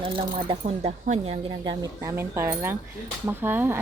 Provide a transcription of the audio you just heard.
Ano lang mga dahon-dahon, yan ang ginagamit namin para lang maka